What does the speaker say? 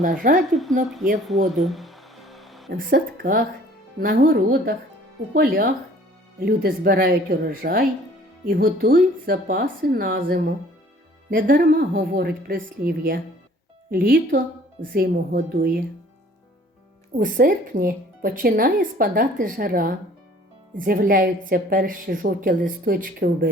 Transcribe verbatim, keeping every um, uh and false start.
Жадібно п'є воду. В садках, на городах, у полях люди збирають урожай і готують запаси на зиму. Недарма говорить прислів'я: літо зиму годує. У серпні починає спадати жара. З'являються перші жовті листочки у.